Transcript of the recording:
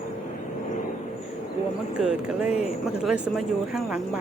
กลัวมันเกิดก็เลย มันก็เลยสิมาอยู่ทางหลังบ้าน